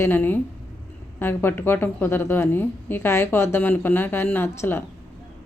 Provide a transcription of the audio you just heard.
నాకు పట్టుకోవటం కుదరదు అని ఈ కాయ కోద్దాం అనుకున్నా, కానీ నచ్చలా.